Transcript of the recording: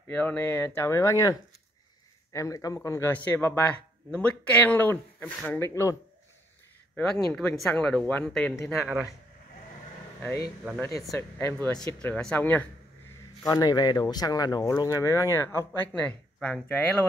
Video này chào mấy bác nha. Em lại có một con GC33, nó mới keng luôn, em khẳng định luôn. Mấy bác nhìn cái bình xăng là đủ ăn tiền thiên hạ rồi. Đấy là nói thật sự, em vừa xịt rửa xong nha. Con này về đổ xăng là nổ luôn nha mấy bác nha. Ốc ếch này vàng chóe luôn.